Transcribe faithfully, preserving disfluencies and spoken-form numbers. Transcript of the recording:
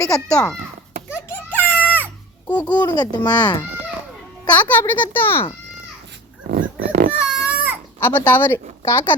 கத்தும்? கூக்கூன்னு கத்துமா? காக்கா அப்படி கத்தும்? அப்போ தவறு. காக்கா.